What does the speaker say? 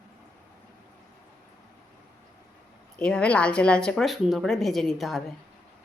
এভাবে লালচে লালচে করে সুন্দর করে ভেজে নিতে হবে।